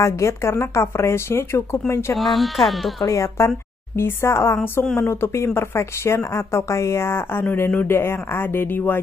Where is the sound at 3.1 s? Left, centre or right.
Left.